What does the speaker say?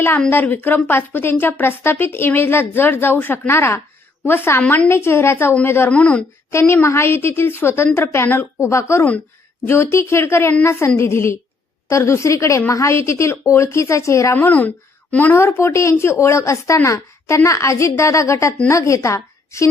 आमदार विक्रम पाचपुते यांच्या प्रस्थापित इमेजला जड जाऊ शकणारा व सामान्य चेहऱ्याचा उमेदवार म्हणून त्यांनी महायुतीतील स्वतंत्र पॅनल उभा करून ज्योती खेडकर यांना संधी दिली. तर दुसरीकडे महायुतीतील ओळखीचा चेहरा म्हणून मनोहर पोटे यांची ओळख असताना त्यांना अजितदादा गटात न घेता.